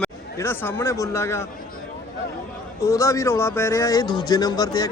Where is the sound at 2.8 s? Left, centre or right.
Centre.